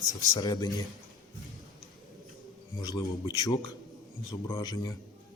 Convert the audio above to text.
Це всередині, можливо, бичок зображення.